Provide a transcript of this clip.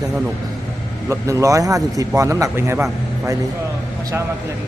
จะสนุก ลด154 ปอนด์น้ำหนักเป็นไงบ้างไฟต์นี้ ก็เมื่อเช้ามาเกิน